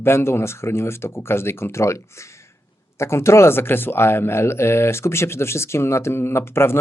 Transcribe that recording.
Będą nas chroniły w toku każdej kontroli. Ta kontrola z zakresu AML skupi się przede wszystkim na poprawności.